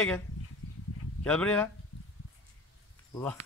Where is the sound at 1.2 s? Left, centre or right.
Centre.